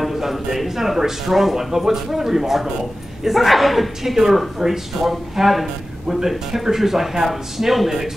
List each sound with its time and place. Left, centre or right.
0.0 s a man's voice: centre